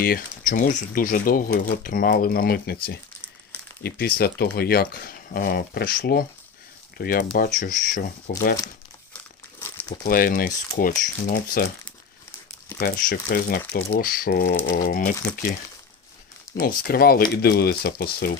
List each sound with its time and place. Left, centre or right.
0.0 s speech: left
3.8 s speech: left
10.0 s speech: left
12.8 s speech: left
16.6 s speech: left